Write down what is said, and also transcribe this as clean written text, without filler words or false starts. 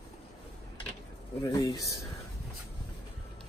What are these?